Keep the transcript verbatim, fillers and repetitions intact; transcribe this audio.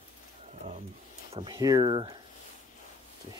Um, from here to